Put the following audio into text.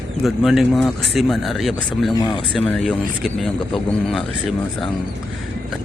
Good morning, mga kasiman. Arya basta mo lang, mga kasiman, yung skip mo yung kapagong, mga kasiman, sa ang.